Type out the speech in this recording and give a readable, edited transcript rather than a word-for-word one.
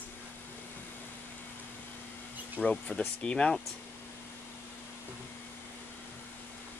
Rope for the ski mount.